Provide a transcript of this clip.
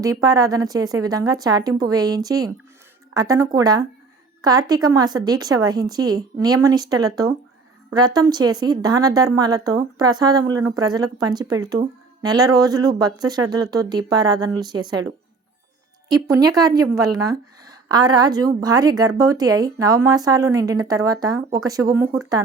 దీపారాధన చేసే విధంగా చాటింపు వేయించి అతను కూడా కార్తీక మాస దీక్ష వహించి నియమనిష్టలతో వ్రతం చేసి దాన ధర్మాలతో ప్రసాదములను ప్రజలకు పంచిపెడుతూ నెల రోజులు భక్తి శ్రద్ధలతో దీపారాధనలు చేశాడు. ఈ పుణ్యకార్యం వలన ఆ రాజు భార్య గర్భవతి అయి నవమాసాలు నిండిన తర్వాత ఒక శుభముహూర్తాన.